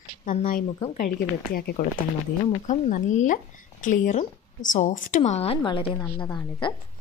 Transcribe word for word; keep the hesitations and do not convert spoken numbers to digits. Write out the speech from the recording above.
നന്നായി മുഖം കഴുകി വൃത്തിയാക്കി കൊടുത്താൽ മതിയോ. മുഖം നല്ല ക്ലിയറും സോഫ്റ്റുമാകാൻ വളരെ നല്ലതാണിത്.